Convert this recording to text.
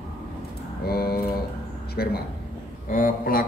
Sperma. Pelaku.